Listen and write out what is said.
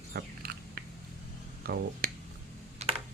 ครับ เขา